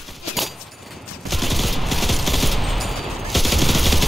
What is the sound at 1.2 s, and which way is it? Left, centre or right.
Fusillade, centre.